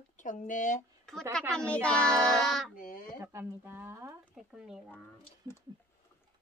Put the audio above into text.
경례 부탁합니다. 네. 부탁합니다. 부탁합니다.